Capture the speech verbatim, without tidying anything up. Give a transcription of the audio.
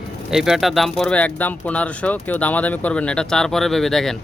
এই পেয়ারটার দাম পড়বে একদম পনেরোশো, কেউ দামাদামি করবেন না। এটা চার পরের বেবি দেখেন।